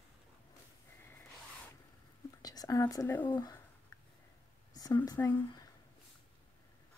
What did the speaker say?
It just adds a little something.